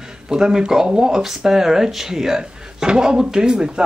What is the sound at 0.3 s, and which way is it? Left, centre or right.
Speech, centre.